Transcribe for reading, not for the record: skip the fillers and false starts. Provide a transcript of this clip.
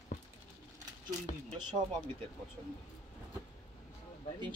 চুন্ডি সব আবিদের পছন্দ।